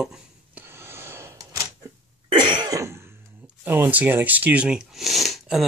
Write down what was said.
Oh, once again, excuse me. And